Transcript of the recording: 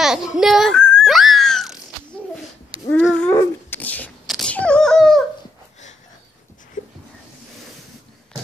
No.